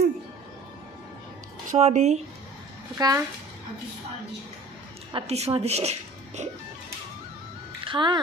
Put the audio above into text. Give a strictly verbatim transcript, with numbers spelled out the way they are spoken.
स्वादी का अति स्वादिष्ट। खा।